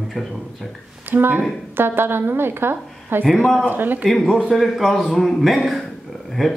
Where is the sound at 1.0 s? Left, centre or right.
Right.